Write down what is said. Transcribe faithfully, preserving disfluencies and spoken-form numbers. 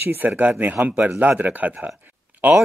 सरकार ने हम पर लाद रखा था। और।